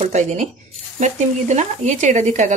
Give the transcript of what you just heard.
ಇದ್ದೀನಿ. ಮತ್ತು ನಿಮ್ಗೆ ಇದನ್ನ ಈಚೆ ಇಡೋದಕ್ಕಾಗಲ್ಲ.